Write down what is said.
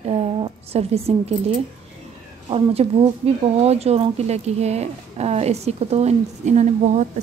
Servicing के लिए। और मुझे भूख भी बहुत ज़ोरों की लगी है। एसी को तो इन्होंने बहुत।